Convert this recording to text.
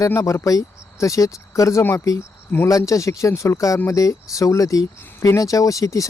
भरपाई तसेच कर्जमाफी, मुलांच्या शिक्षण शुल्कामध्ये सवलती, पिण्याच्या व शेती.